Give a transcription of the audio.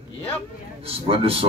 Yep. Splendor.